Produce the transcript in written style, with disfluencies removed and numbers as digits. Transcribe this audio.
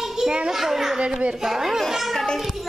நினைப்பா உங்க ரெண்டு பேருக்கா?